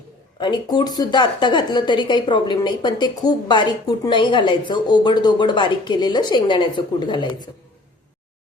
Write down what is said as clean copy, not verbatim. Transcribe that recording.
आणि कूट सुद्धा आत्ता घातलं तरी काही प्रॉब्लेम नाही, पण ते खूप बारीक कूट नाही घालायचं, ओबडधोबड बारीक केलेलं शेंगदाण्याचं कूट घालायचं.